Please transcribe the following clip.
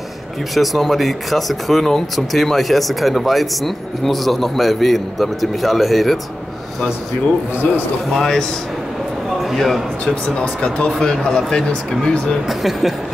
Gibt's jetzt nochmal die krasse Krönung zum Thema, ich esse keine Weizen. Ich muss es auch nochmal erwähnen, damit ihr mich alle hatet. Was, wieso ist doch Mais? Hier, Chips sind aus Kartoffeln, Jalapenos, Gemüse.